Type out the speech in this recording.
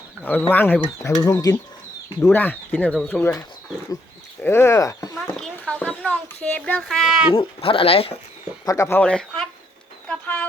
เอาไปวางให้ผู้ชมกิน ดูนะกินให้ผู้ชมดูนะ เออ มากินเขาวกับน้องเคฟเด้อค่ะ กินผัดอะไร ผัดกะเพราอะไร ผัดกะเพรา